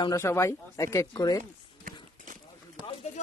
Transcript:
আমরা সবাই এক এক করে।